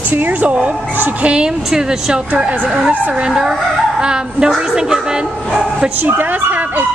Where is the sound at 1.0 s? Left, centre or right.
Right.